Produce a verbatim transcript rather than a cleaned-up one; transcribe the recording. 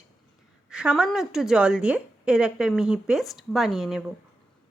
সামান্য একটু জল দিয়ে এর একটা মিহি পেস্ট বানিয়ে নেব।